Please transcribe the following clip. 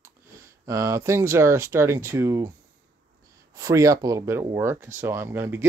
Things are starting to free up a little bit at work, so I'm going to be